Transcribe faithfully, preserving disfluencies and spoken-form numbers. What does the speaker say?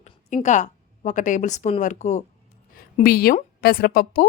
ఇంకా ఒక table spoon వరకు బియ్యం, పెసరపప్పు.